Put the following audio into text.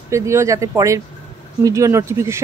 দিও, যাতে পরের ভিডিও নোটিফিকেশান।